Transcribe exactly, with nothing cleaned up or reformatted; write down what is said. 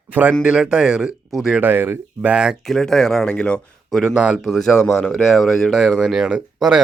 ഫ്രണ്ടിലെ ടയർ പുതിയ ടയർ, ബാക്കിലെ ടയറാണെങ്കിലോ ഒരു നാൽപ്പത് ശതമാനം, ഒരു ആവറേജ് ടയർ തന്നെയാണ് പറയാം.